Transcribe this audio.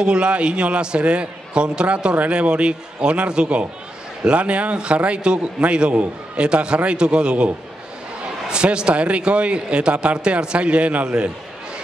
Dugula inolaz ere kontrato releborik onartuko. Lanean jarraitu nahi dugu eta jarraituko dugu. Festa herrikoi eta parte hartzaileen alde.